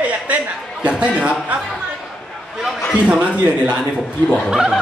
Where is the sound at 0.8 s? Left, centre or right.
Right.